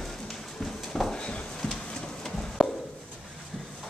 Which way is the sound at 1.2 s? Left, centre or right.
Centre.